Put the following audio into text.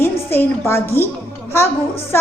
ಭೀಮ್ಸೇನ್ ಬಾಗಿ ಹಾಗೂ.